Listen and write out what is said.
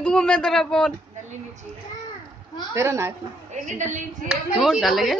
दूं मैं तेरा फोन। तेरा ना इसमें। तो डालेंगे।